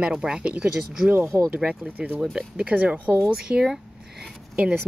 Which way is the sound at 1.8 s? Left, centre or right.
Right.